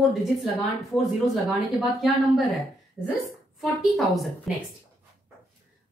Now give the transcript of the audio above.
Digits लगा, 4 zeros लगाने के बाद क्या नंबर है? This is 40,000. Next.